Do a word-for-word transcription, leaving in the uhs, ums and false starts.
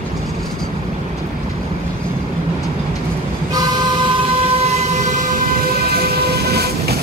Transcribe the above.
(no speech)